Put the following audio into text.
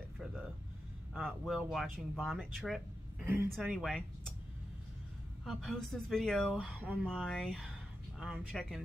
For the whale watching vomit trip. So anyway, I'll post this video on my check-in.